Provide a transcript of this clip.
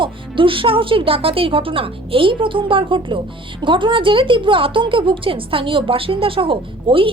দুঃসাহসিক ডাকাতির ঘটনা এই প্রথমবার ঘটল। ঘটনার জেরে তীব্র আতঙ্কে ভুগছেন স্থানীয় বাসিন্দা সহ ওই